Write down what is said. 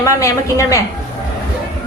มาแม่มากินกันแม่